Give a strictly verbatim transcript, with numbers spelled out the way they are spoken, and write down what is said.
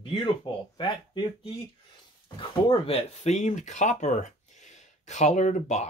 Beautiful Fat fifty Corvette themed copper colored box.